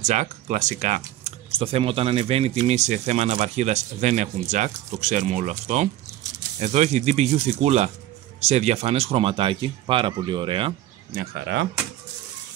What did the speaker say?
Jack, κλασικά. Στο θέμα όταν ανεβαίνει η τιμή σε θέμα ναυαρχίδας δεν έχουν jack, το ξέρουμε όλο αυτό. Εδώ έχει DPU θικούλα σε διαφανές χρωματάκι, πάρα πολύ ωραία, μια χαρά.